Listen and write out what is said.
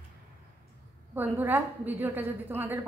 বন্ধুরা, ভিডিওটা যদি তোমাদের